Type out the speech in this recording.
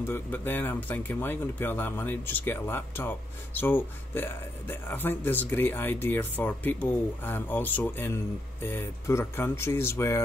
But then I'm thinking, why are you going to pay all that money? Just get a laptop. So I think this is a great idea for people also in poorer countries where